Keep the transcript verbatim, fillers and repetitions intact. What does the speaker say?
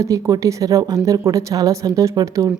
కోటేశ్వరరావు అందరూ కూడా చాలా సంతోషపడుతూ ఉంటారు.